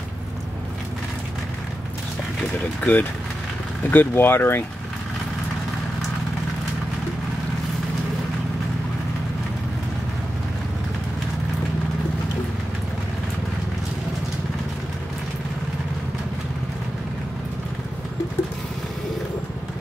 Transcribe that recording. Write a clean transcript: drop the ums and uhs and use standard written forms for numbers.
So I'll give it a good watering.